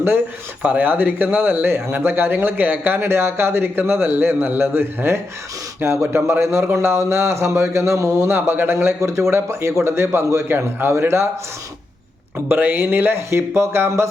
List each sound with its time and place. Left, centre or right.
0.6 s speech: right
5.8 s speech: right
12.5 s speech: right